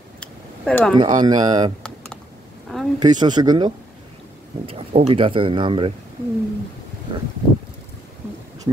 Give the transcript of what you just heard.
Pero vamos. On piso segundo. Olvídate del nombre.